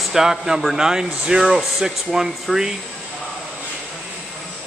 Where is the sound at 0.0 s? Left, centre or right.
Centre.